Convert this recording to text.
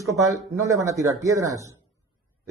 Episcopal no le van a tirar piedras.